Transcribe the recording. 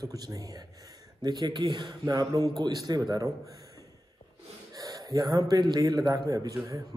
तो कुछ नहीं है। देखिए कि मैं आप लोगों को इसलिए बता रहा हूँ, यहाँ पे लेह लद्दाख में अभी जो है।